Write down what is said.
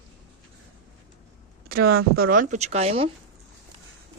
Треба пароль, почекаємо.